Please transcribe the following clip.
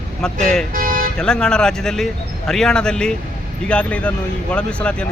ಮತ್ತು ತೆಲಂಗಾಣ ರಾಜ್ಯದಲ್ಲಿ, ಹರಿಯಾಣದಲ್ಲಿ ಈಗಾಗಲೇ ಇದನ್ನು ಈ ಒಳ ಮೀಸಲಾತಿಯನ್ನು.